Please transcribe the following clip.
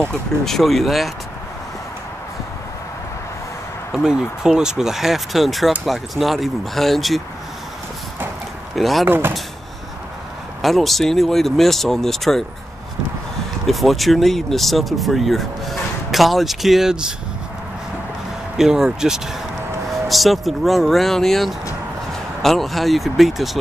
Walk up here and show you that. I mean, you can pull this with a half-ton truck like it's not even behind you. And I don't see any way to miss on this trailer. If what you're needing is something for your college kids, you know, or just something to run around in, I don't know how you could beat this.